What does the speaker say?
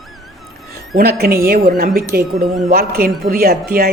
உனக்கு நீயே ஒரு நம்பிக்கையை கொடு. உன் வாழ்க்கையின் புதிய அத்தியாயம்.